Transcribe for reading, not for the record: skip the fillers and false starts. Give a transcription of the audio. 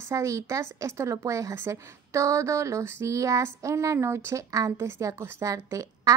Brazaditas. Esto lo puedes hacer todos los días en la noche antes de acostarte a